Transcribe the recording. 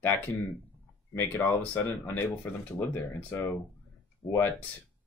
That can make it all of a sudden unable for them to live there. And so what